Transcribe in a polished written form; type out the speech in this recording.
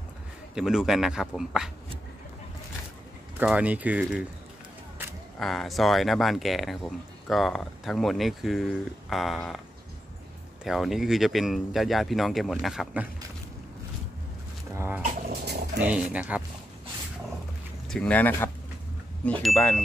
เดี๋ยวมาดูกันนะครับผมไป ก็นี่คือ ซอยหน้าบ้านแกนะครับผมก็ทั้งหมดนี่คือ แถวนี้ก็คือจะเป็นญาติพี่น้องแกหมดนะครับนะ ก็ นี่นะครับ ถึงแล้วนะครับ นี่คือบ้าน